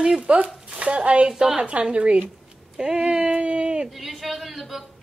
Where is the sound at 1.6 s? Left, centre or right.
Right.